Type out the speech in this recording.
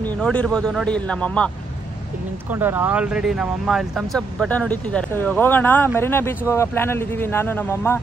ನೀವು ನೋಡಿರ್ಬೋದು ನೋಡಿ, ಇಲ್ಲಿ ನಮ್ಮಮ್ಮ ಇಲ್ಲಿ ನಿಂತ್ಕೊಂಡವ್ರು ಆಲ್ರೆಡಿ. ನಮ್ಮಮ್ಮ ಇಲ್ಲಿ thumbs up button ಹೊಡಿತಿದ್ದಾರೆ. So ಇವಾಗ ಹೋಗೋಣ, ಮೆರಿನಾ ಬೀಚ್ಗೆ ಹೋಗೋ ಪ್ಲಾನಲ್ಲಿ ಇದೀವಿ ನಾನು ನಮ್ಮಮ್ಮ.